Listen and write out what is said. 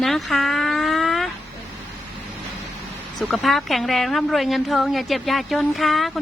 นะคะ สุขภาพแข็งแรงร่ำรวยเงินทองอย่าเจ็บอย่าจนค่ะคุณ